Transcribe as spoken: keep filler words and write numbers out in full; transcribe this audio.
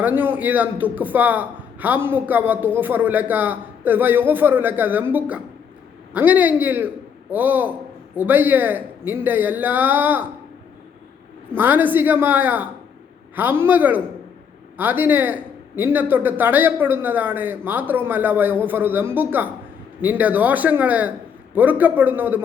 പറഞ്ഞു, ഇദൻ തുക്ഫ ഹമ്മുക വ തുഗ്ഫറു ലക വ യുഗ്ഫറു ലക ദംബുക. അങ്ങനെയെങ്കിൽ ഓ ഉബയ്യെ, നിന്റെ എല്ലാ മാനസികമായ ഹമ്മുകളും അതിനെ നിന്നെ തൊട്ട് തടയപ്പെടുന്നതാണ്. മാത്രവുമല്ല വ യുഗ്ഫറു ദംബുക, നിന്റെ ദോഷങ്ങളെ പൊറുക്കപ്പെടുന്നത്.